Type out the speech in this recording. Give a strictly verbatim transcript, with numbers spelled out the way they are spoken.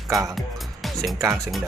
กลาง เสียงกลางเสียงแหลม